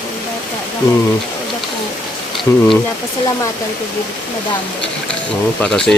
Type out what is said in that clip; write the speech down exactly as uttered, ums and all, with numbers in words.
Ang bata, Mm. gamay o dako. Mm. Pinapasalamatan ko gid madamo. Oo, para sa.